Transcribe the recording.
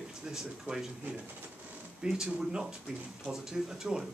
This equation here. Beta would not be positive at all. It would